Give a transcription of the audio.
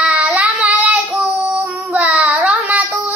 Assalamualaikum warahmatullahi.